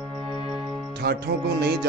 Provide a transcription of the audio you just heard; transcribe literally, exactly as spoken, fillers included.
ठाठों को नहीं।